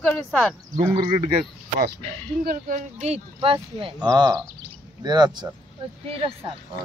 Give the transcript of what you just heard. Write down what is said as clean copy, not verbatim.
Sir. Dungargarh के पास में। डूंगरगढ़ के पास में। हाँ, देरासर। देरासर।